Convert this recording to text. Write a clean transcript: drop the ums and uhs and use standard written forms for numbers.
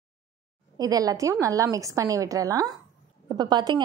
இது எல்லாத்தையும் நல்லா மிக்ஸ் பண்ணி விட்டுறலாம். இப்போ பார்த்திங்கன்னா.